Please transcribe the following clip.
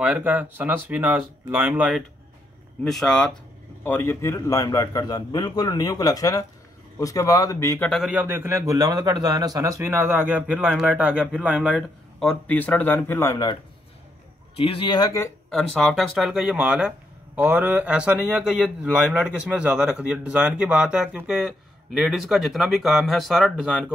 Fire का है, sons Pinaz, limelight, Nishat और ये फिर लाइमलाइट का डिज़ाइन, बिल्कुल न्यू कलेक्शन है। उसके बाद बी कैटेगरी आप देख लें, गुल अहमद का डिज़ाइन है, सनस फिनाज आ गया, फिर लाइमलाइट आ गया, फिर लाइमलाइट और तीसरा डिज़ाइन फिर लाइमलाइट। चीज़ ये है कि इंसाफ टेक्सटाइल का ये माल है और ऐसा नहीं है कि ये लाइमलाइट किसमें ज़्यादा रख दिया, डिज़ाइन की बात है, क्योंकि लेडीज़ का जितना भी काम है सारा डिज़ाइन।